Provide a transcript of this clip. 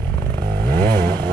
(no speech)